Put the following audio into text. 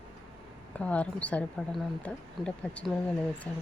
కారం సరిపడినంత, అంటే పచ్చిమిరపకాయలు వేసాం.